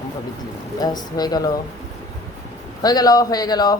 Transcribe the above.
ভাবে দিয়ে দিই। ব্যাস, হয়ে গেল, হয়ে গেল, হয়ে গেল।